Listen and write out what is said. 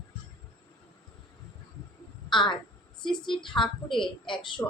আর শ্রী শ্রী ঠাকুরের 100।